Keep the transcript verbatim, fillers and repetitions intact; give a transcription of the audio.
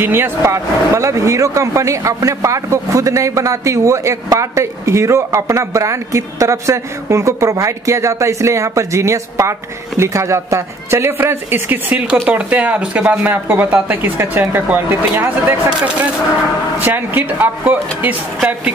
Genius part, मतलब hero company अपने part को खुद नहीं बनाती, वो एक पार्ट हीरो अपना ब्रांड की तरफ से उनको प्रोवाइड किया जाता है, इसलिए यहाँ पर जीनियस पार्ट लिखा जाता है। चलिए फ्रेंड्स इसकी सील को तोड़ते हैं और उसके बाद मैं आपको बताता हूँ कि इसका चैन का क्वालिटी। तो यहाँ से देख सकते हैं फ्रेंड्स, चैन किट आपको इस टाइप की।